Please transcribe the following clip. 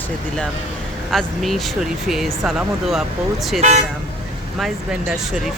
দিলাম, আজমির শরীফে সালাম দোয়া পৌঁছে দিলাম, মাইজভান্ডার শরীফ।